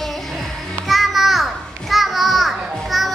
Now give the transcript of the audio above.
Come on, come on, come.